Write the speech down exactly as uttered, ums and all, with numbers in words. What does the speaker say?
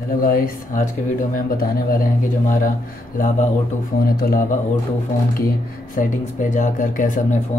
Hello guys, आज के video में हम बताने वाले हैं कि जो हमारा लावा O two phone है, तो लावा O two phone की सेटिंग्स पे जाकर कैसे अपने फ़ोन।